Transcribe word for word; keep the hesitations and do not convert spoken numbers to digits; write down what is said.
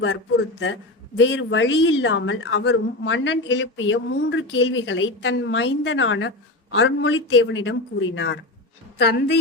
வற்புறுத்த வேறு வழியில்லாமல் அவரும் மன்னன் எழுப்பிய மூன்று கேள்விகளைத் தன் மைந்தனான அருண்மொழித்தேவனிடம் கூறினார். தந்தை.